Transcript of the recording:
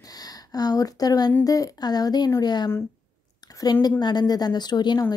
ஒருத்தர் வந்து, அதாவது என்னுடைய ஃப்ரெண்டுக்கு நடந்தது அந்த ஸ்டோரியை நான்.